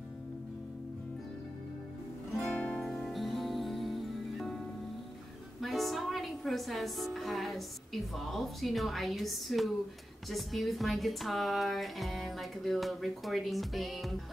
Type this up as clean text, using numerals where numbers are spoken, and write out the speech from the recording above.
My songwriting process has evolved. You know, I used to just be with my guitar and like a little recording thing.